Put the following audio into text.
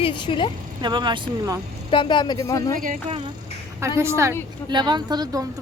Şöyle. Yaban mersin limon. Ben beğenmedim onu. Gerek var mı? Arkadaşlar, lavantalı dondurma.